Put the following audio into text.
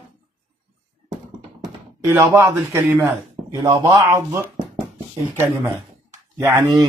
إلى بعض الكلمات، إلى بعض الكلمات. يعني.